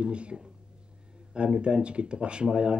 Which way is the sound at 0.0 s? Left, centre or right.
Right.